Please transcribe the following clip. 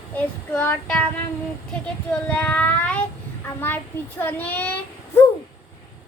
স্ট্রটা আমার মুখ থেকে চলে আয় আমার পিছনে।